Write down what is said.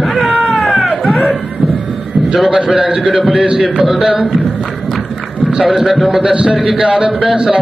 Jammu Kashmir executive police की पलटन sub inspector Mudassar की क़यादत में।